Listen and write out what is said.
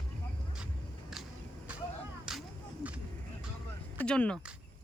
জন্য।